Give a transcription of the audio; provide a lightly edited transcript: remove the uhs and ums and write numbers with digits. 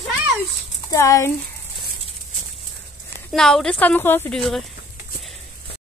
Huis! Tuin. Nou, dit gaat nog wel even duren.